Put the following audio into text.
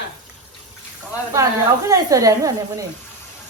บ้านเนี่ยเอาขึ้นในเสือแดงเนี่ยเนี่ยมื้อนี้